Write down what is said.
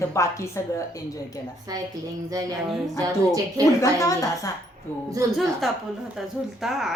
बाकी सगळं एन्जॉय केला. सायकलिंग झाल्यावर आणि तो पूल जादूचे खेळ पाहिले. कोणता होता असा तो? झुलता. झुलता पूल होता, झुलता.